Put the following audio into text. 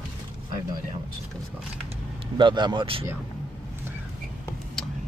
I have no idea how much it's going to cost. About that much. Yeah.